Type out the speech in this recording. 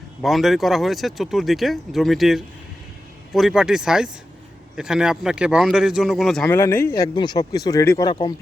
Boundary করা হয়েছে চতুর্দিকে। জমিটির পরিপাটি সাইজ, এখানে আপনাকে বাউন্ডারির জন্য কোনো ঝামেলা নেই, একদম সব কিছু রেডি করা কমপ্লিট।